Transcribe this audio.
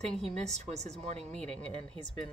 Thing he missed was his morning meeting, and he's been